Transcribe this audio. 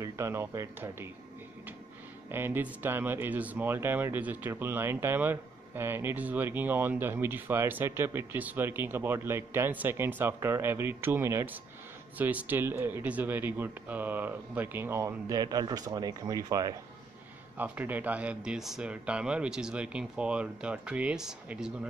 Will turn off at 38. And this timer is a small timer. It is a 999 timer, and it is working on the humidifier setup. It is working about like 10 seconds after every 2 minutes. So it's still it is a very good working on that ultrasonic humidifier. After that, I have this timer which is working for the trays. It is gonna